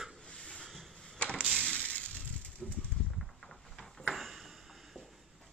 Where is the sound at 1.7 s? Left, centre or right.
Left.